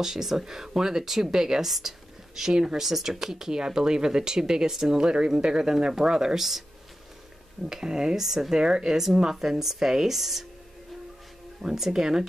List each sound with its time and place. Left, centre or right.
0.0 s speech: centre
7.7 s speech: centre
11.6 s speech: centre